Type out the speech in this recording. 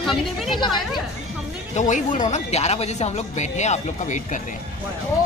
हमने भी नहीं खाया। तो वही बोल रहा हूँ ना, 11 बजे से हम लोग बैठे हैं, आप लोग का वेट कर रहे हैं।